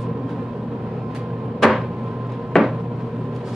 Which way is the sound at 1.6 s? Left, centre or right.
Centre.